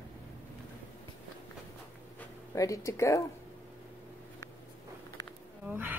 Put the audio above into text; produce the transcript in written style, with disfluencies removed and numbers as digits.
Ready to go.